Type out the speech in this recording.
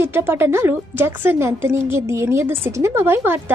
චිත්‍රපට නළු ජැක්සන් ඇන්තනීගේ දියණියද සිටින බවයි වාර්තා.